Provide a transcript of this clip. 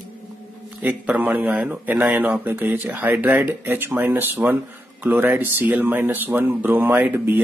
એક પરમાણુ આયનો, એનાયનો આપણે કહીએ છીએ. Hydride H-1, chloride Cl-1, bromide Br.